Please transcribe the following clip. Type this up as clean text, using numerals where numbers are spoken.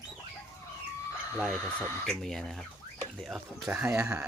ไล่ผสมตัวเมียนะครับ เดี๋ยวผมจะให้อาหาร